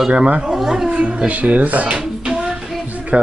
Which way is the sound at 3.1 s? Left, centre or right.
Right.